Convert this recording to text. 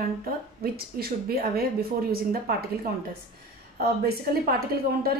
Counter, which we should be aware before using the particle counters. Basically, particle counter